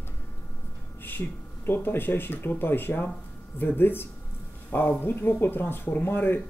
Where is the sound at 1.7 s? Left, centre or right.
Left.